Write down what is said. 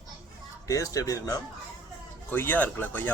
Taste எப்படி இருக்குன்னா, கொய்யா இருக்குல்ல, கொய்யா.